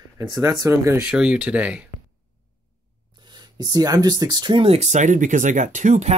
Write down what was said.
And so that's what I'm going to show you today. You see, I'm just extremely excited because I got two